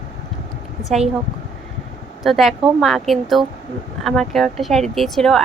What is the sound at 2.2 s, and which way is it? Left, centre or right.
Speech, centre.